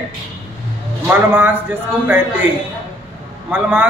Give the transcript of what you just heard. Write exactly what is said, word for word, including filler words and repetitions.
मलमास जिसको कहते हैं, मलमास।